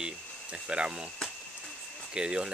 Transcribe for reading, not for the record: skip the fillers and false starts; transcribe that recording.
Y esperamos que Dios